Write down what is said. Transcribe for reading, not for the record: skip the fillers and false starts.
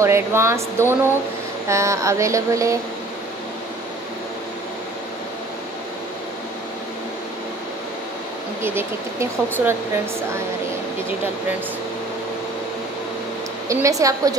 और एडवांस दोनों अवेलेबल है। ये देखिए कितनी खूबसूरत प्रिंट्स आ रही हैं, डिजिटल प्रिंट्स। इनमें से आपको जो